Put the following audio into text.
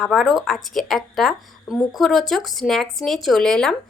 আবারও আজকে একটা মুখরোচক স্ন্যাক্স নিয়ে চলে এলাম।